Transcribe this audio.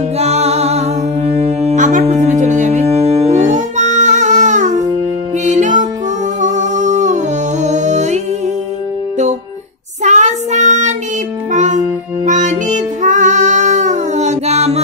গা। আবার প্রথমে চলে যাবে। উমা এলো কই, তো সা সা নি পা পা নি ধা গা।